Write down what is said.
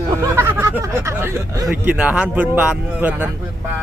ไปกินอาหารพื้นบ้านเพิ่นนั้น พื้นบ้า